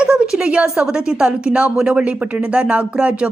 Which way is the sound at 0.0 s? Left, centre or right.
Centre.